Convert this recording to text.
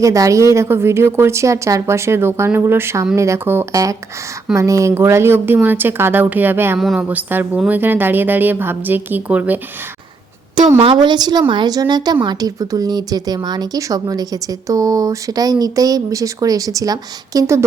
দাঁড়িয়েই দেখো ভিডিও করছি, আর চারপাশের দোকানগুলোর সামনে দেখো এক মানে গোড়ালি অবধি মনে হচ্ছে কাদা উঠে যাবে এমন অবস্থা। আর বনু এখানে দাঁড়িয়ে দাঁড়িয়ে ভাবছে কি করবে। তো মা বলেছিল মায়ের জন্য একটা মাটির পুতুল নিয়ে যেতে, মা নাকি স্বপ্ন দেখেছে, তো সেটাই নিতেই বিশেষ করে এসেছিলাম। কিন্তু।